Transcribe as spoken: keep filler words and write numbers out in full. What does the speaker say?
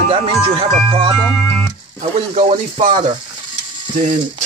That means you have a problem. I wouldn't go any farther than